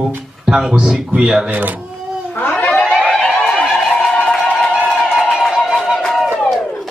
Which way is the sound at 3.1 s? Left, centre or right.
Centre.